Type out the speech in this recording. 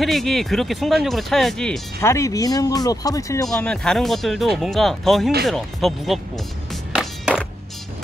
Trick이 그렇게 순간적으로 차야지, 다리 미는 걸로 팝을 치려고 하면 다른 것들도 뭔가 더 힘들어. 더 무겁고.